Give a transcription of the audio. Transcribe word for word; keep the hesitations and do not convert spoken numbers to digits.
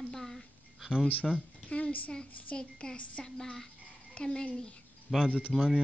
أربعة. خمسة. خمسة، ستة، سبعة، ثمانية. بعد تمانية.